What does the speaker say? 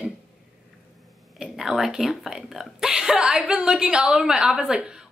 And now I can't find them. I've been looking all over my office like,